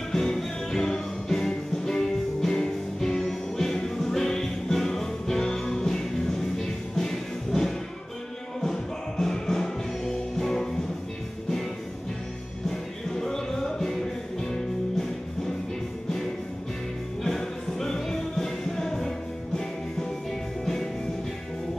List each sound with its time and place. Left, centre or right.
0.1 s music: centre
12.6 s music: centre
17.2 s music: centre